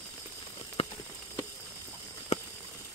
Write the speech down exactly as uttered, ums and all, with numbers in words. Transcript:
(no speech)